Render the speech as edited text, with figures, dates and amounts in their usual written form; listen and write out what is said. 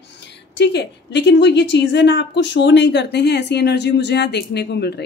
ठीक है, लेकिन वो ये चीज़ें ना आपको शो नहीं करते हैं, ऐसी एनर्जी मुझे यहाँ देखने को मिल रही।